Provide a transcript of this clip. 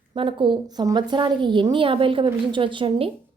మనకు సంవత్సరానికి ఎన్ని 50లుగా విభజించవచ్చండి?